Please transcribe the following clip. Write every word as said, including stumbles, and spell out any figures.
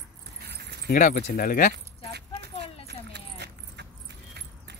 எங்கடா போச்சு இந்த அழுக? செப்பல் போடல சாமி.